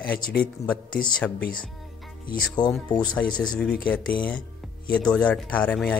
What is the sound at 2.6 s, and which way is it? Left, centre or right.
Speech, centre.